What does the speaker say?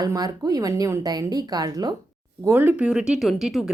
Mark ఇవన్నీ ఉంటాయండి ఈ కార్డులో. Gold purity 22.